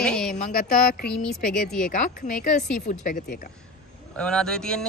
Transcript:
මේ මං ගත්තා ක්‍රීමි ස්පැගටි එකක්. මේක සීෆුඩ් ස්පැගටි එකක්. ඔය මොනවද ඔය තියෙන්නේ?